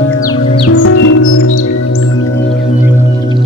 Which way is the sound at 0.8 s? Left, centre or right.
Left.